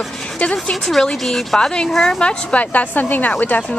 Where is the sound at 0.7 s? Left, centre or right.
Centre.